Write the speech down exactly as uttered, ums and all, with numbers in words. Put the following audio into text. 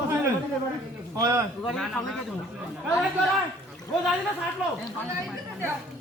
হয় হয়।